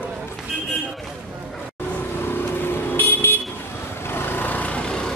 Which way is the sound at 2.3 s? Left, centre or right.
Left.